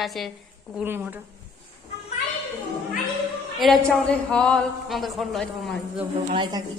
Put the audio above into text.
আছে কুকুর মোটা। এটা হচ্ছে আমাদের হল, আমাদের ঘর নয়, তোমার ভাড়ায় থাকি।